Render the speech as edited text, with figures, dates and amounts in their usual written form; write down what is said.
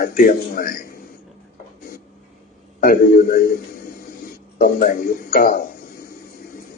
เตียงใหม่ ให้ไปอยู่ใน ตำแหน่งยุคเก้า